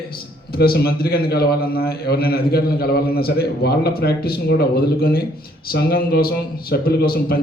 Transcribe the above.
Plus మంత్రి గారిని కలవాలన్నా, ఎవరినైనా అధికారులను కలవాలన్నా సరే వాళ్ళ ప్రాక్టీస్ని కూడా వదులుకొని సంఘం కోసం, సభ్యుల కోసం.